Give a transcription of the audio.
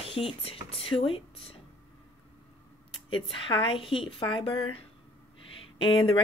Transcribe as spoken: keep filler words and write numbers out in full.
Heat to it. It's high heat fiber, and the